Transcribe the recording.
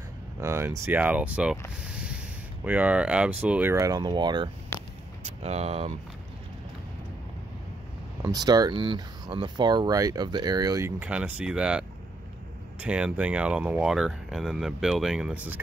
in Seattle. So we are absolutely right on the water. I'm starting on the far right of the aerial. You can kind of see that tan thing out on the water, and then the building, and this is